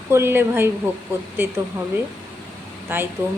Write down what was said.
করলে ভাই ভোগ করতে তো হবে। তাই।